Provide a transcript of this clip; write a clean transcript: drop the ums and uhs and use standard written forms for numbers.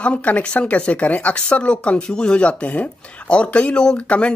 हम कनेक्शन कैसे करें, अक्सर लोग कंफ्यूज हो जाते हैं और कई लोगों के कमेंट।